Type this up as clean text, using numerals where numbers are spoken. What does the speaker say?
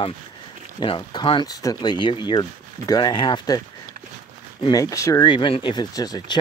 You know, constantly you're gonna have to make sure, even if it's just a